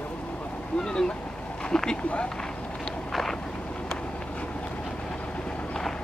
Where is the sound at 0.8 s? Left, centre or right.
Centre.